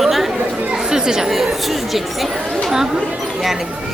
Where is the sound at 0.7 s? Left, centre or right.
Centre.